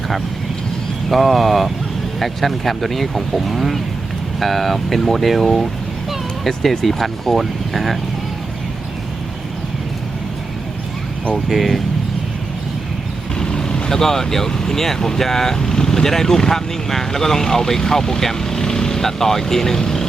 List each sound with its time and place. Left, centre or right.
1.1 s speech: centre
11.4 s speech: centre
13.4 s vehicle: left
13.9 s speech: centre